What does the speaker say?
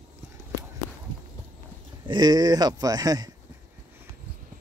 Ê, rapaz.